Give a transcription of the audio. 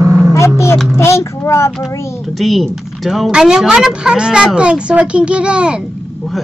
Might be a bank robbery. Dean, don't. I didn't want to punch that thing so I can get in. What?